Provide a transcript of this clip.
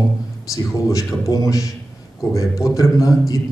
Психолошка помош кога е потребна.